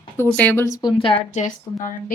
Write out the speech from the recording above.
2 table spoons add చేసుకున్నానండి.